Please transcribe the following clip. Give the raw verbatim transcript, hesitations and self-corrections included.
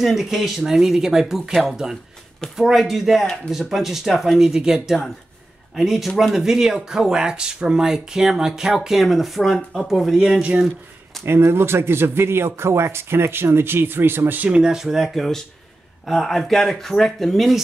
An indication that I need to get my boot cowl done. Before I do that, there's a bunch of stuff I need to get done. I need to run the video coax from my camera, my cow cam in the front up over the engine, and it looks like there's a video coax connection on the G three, so I'm assuming that's where that goes. Uh, I've got to correct the mini